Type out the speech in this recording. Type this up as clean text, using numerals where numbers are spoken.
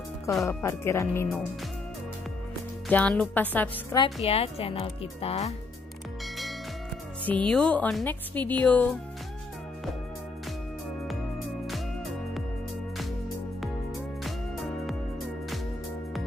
Ke parkiran Mino. Jangan lupa subscribe ya channel kita. See you on next video.